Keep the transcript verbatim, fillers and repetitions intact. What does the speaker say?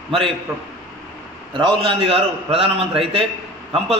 మరి రాహుల్ గాంధీ గారు ప్రధానమంత్రి అయితే కంపల్.